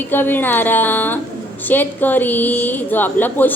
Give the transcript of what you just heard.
पिकविणारा, शेतकरी जो आपला पोशिंदा.